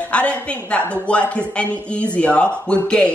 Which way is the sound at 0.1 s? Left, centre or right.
Centre.